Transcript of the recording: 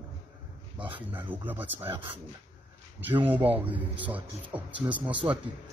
Bafuna lokhu labathi bayakufuna. Njengoba-ke Swati, oh, thina simaSwati.